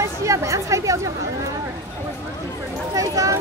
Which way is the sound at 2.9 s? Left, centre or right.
Right.